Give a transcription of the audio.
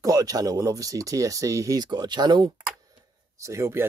got a channel, and obviously TSC, he's got a channel, so he'll be